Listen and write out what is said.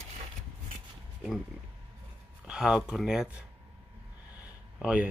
How connect? Oh yeah.